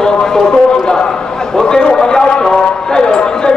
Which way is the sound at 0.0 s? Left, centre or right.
Centre.